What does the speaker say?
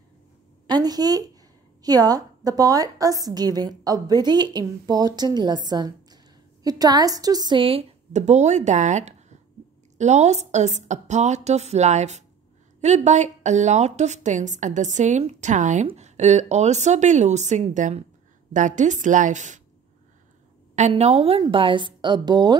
And here the poet is giving a very important lesson. He tries to say the boy that loss is a part of life. You'll buy a lot of things at the same time, you'll also be losing them. That is life. And no one buys a ball.